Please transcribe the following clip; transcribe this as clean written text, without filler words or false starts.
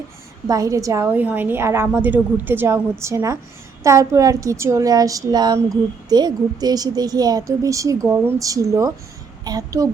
বাইরে যাওয়াই হয়নি, আর আমাদেরও ঘুরতে যাওয়া হচ্ছে না। তারপর আর কি চলে আসলাম ঘুরতে। ঘুরতে এসে দেখি এত বেশি গরম ছিল, এত।